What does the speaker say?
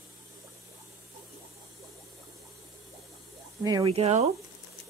There we go.